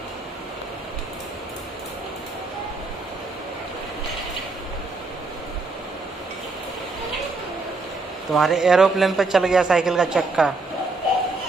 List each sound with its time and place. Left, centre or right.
8.3 s a man's voice: centre